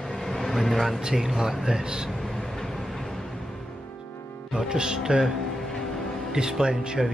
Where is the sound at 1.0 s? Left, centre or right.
Centre.